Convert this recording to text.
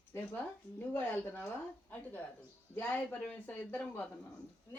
రేపా నువ్వు కూడా వెళ్తున్నావా? అటు కాదు, జాయ పరమేశ్వర ఇద్దరం పోతున్నాం.